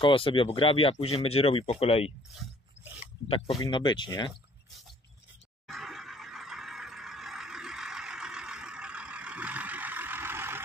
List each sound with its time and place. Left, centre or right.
0.0 s speech: left
3.3 s speech: left
5.7 s a sound: centre